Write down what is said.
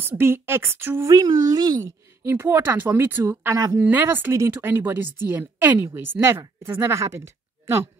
Be extremely important for me to, and I've never slid into anybody's DM anyways. Never. It has never happened. No.